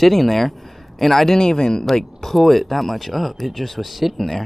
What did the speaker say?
Sitting there, and I didn't even like pull it that much up. It just was sitting there.